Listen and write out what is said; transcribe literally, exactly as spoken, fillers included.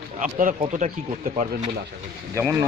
আপনারা কতটা কি করতে পারবেন বলে আশা করছেন? যেমন।